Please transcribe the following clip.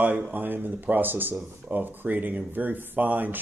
I am in the process of creating a very fine